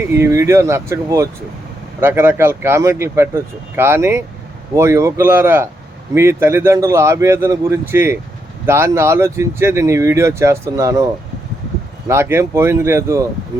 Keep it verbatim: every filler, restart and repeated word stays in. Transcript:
ఈ వీడియో నచ్చకపోవచ్చు, రకరకాల కామెంట్లు పెట్టవచ్చు, కానీ ఓ యువకులారా, మీ తల్లిదండ్రుల ఆవేదన గురించి దాన్ని ఆలోచించే నేను ఈ వీడియో చేస్తున్నాను. నాకేం పోయింది లేదు.